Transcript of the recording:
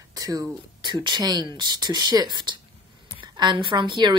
To change, to shift. And from here,